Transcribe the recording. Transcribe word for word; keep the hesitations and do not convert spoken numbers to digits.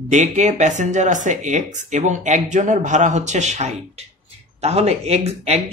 ডেকে প্যাসেঞ্জার আছে এক্স এবং একজনের ভাড়া হচ্ছে ষাট। তাহলে এক।